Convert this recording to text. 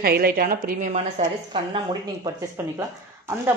ஹைலைட்டான ப்ரீமியமான சாரீஸ் கண்ணை மூடி நீங்கள் பர்ச்சேஸ் பண்ணிக்கலாம். அந்த.